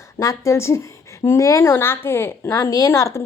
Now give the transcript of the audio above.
నాకు తెలిసి నేను అర్థం.